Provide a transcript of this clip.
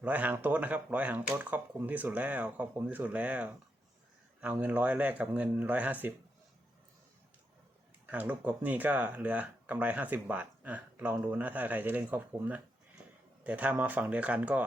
ร้อยหางโต๊ดนะครับร้อยหางโต๊ดครอบคลุมที่สุดแล้วครอบคลุมที่สุดแล้ว เอาเงิน100แลกกับเงิน150หากลบกบนี่ก็เหลือกำไร50 บาทอ่ะลองดูนะถ้าใครจะเล่นครอบคลุมนะ แต่ถ้ามาฝั่งเดียวกันก็